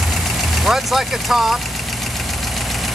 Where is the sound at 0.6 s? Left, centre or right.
Centre.